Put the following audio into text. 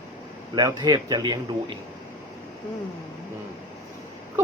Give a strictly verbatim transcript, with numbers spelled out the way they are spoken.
แล้วเทพจะเลี้ยงดูเอง อืม อืม